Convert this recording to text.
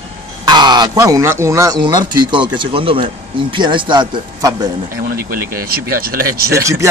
Ah, qua un articolo che secondo me in piena estate fa bene. È uno di quelli che ci piace leggere. Che ci